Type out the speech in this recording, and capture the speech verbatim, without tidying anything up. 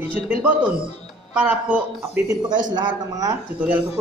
Bell button para po updated po kayo sa lahat ng mga tutorial ko po.